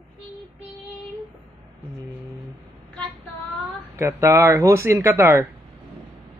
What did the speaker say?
Philippines. Qatar. Qatar. Who's in Qatar?